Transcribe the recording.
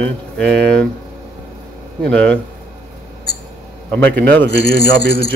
And, you know, I'll make another video and y'all be the judge.